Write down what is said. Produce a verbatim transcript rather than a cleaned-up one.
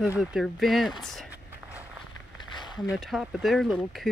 So that their vents on the top of their little coop.